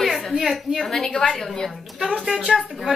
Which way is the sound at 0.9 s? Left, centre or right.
Centre.